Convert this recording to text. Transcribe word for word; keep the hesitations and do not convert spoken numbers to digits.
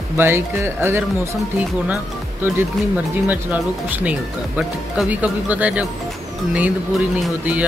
Bike अगर मौसम ठीक हो ना तो जितनी मर्जी मैं चला लूँ कुछ नहीं होता, बट कभी कभी पता है जब नींद पूरी नहीं होती।